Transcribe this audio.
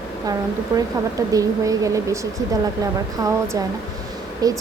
কারণ দুপুরের খাবারটা দেরি হয়ে গেলে বেশি খিদা লাগলে আবার খাওয়াও যায় না। এই।